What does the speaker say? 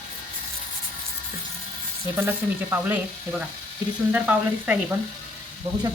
हे पण लक्ष्मीचे पावलं आहे. हे बघा, किती सुंदर पावलं दिसत आहे. हे पण बघू शकता.